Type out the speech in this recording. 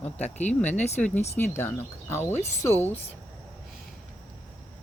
Отакий в мене сьогодні сніданок. А ось соус.